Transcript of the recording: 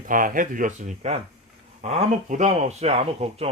다 해드렸으니까 아무 부담 없어요. 아무 걱정.